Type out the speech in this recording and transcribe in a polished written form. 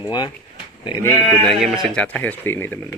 Semua. Nah, ini gunanya mesin cacah ya seperti ini teman-teman.